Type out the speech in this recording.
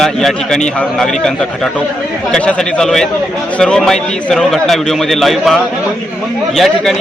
या ठिकाणी हा नागरिकांचा खटाटोप कशासाठी चालू आहे, सर्व माहिती, सर्व घटना व्हिडिओमध्ये लाईव्ह पहा. या ठिकाणी.